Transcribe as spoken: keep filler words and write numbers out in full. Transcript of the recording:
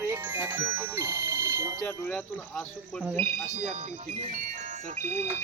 एक ॲक्टिंग केली, तुमच्या डोळ्यातून आसू पडतील अशी ॲक्टिंग केली तर तुम्ही.